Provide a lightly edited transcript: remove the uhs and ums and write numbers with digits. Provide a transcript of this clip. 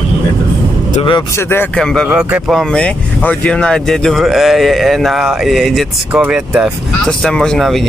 Větev. To bylo před rokem, ve Velké Polomii hodil na dědu, na děcko větev. To jste možná viděli.